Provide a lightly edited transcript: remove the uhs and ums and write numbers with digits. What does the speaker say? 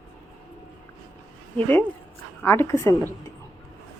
இது அடுக்கு செம்பருத்தி.